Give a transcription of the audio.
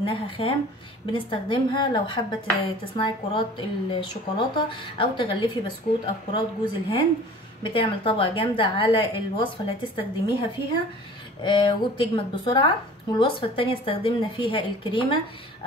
خام، بنستخدمها لو حابة تصنعي كرات الشوكولاتة أو تغلفي بسكوت أو كرات جوز الهند، بتعمل طبقة جامدة على الوصفة اللي هتستخدميها فيها وبتجمد بسرعة. والوصفة التانية استخدمنا فيها الكريمة.